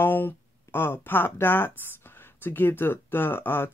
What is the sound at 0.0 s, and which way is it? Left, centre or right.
Speech, left.